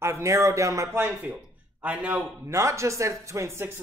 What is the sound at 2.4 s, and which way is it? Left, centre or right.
Speech, right.